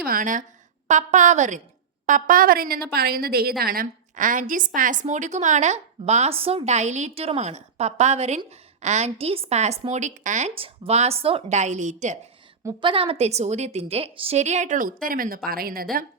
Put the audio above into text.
ആണ് പപ്പാവറിൻ. പപ്പാവറിൻ എന്ന് പറയുന്നത് ഏതാണ്? Anti സ്പാസ്മോഡിക്കുമാണ്, വാസോ ഡൈലേറ്ററുമാണ്. Papaverine anti spasmodic and vasodilator. 30-ാമത്തെ ചോദ്യത്തിന്റെ ശരിയായിട്ടുള്ള ഉത്തരമെന്ന് പറയുന്നത്